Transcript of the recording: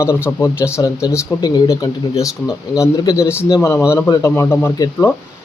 మాత్రం సపోర్ట్ చేస్తారని తెలుసుకుంటూ ఇంకా వీడియో కంటిన్యూ చేసుకుందాం. ఇంకా అందరికీ తెలిసిందే, మన మదనపల్లి టమాటా మార్కెట్లో.